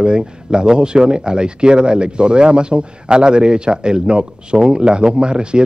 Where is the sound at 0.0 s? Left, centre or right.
Right.